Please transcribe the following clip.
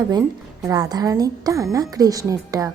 রাধারানীরটা না কৃষ্ণেরটা?